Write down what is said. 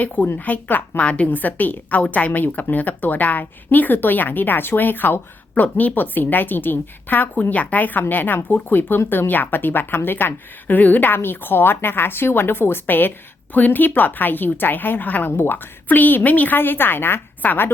คุณให้กลับมาดึงสติเอาใจมาอยู่กับเนื้อกับตัวได้ นี่คือตัวอย่างที่ดาช่วยให้เขาปลดหนี้ปลดสินได้จริง ๆ ถ้าคุณอยากได้คำแนะนำพูดคุยเพิ่มเติมอยากปฏิบัติธรรมด้วยกัน หรือดามีคอร์สนะคะ ชื่อ Wonderful Space พื้นที่ปลอดภัยฮิวใจให้พลังบวก ฟรีไม่มีค่าใช้จ่ายนะ สามารถ